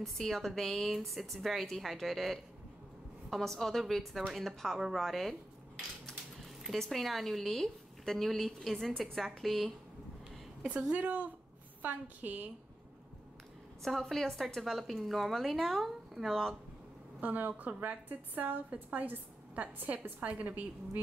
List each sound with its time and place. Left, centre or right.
0.0 s a woman's voice: centre
6.8 s a woman's voice: centre
11.0 s a woman's voice: right
13.8 s a woman's voice: centre
17.2 s a woman's voice: right